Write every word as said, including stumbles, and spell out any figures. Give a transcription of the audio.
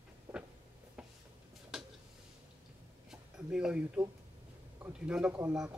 Amigo de YouTube, continuando con la